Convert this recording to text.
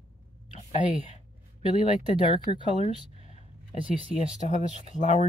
I really like the darker colors. As you see, I still have this flower.